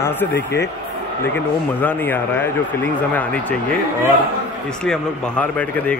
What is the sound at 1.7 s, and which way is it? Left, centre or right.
Speech, centre.